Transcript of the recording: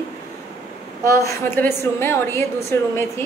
मतलब इस रूम में, और ये दूसरे रूम में थी।